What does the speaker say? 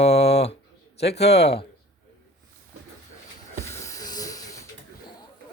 제크.